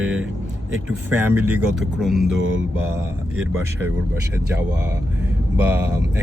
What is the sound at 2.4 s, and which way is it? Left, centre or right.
Mantra, right.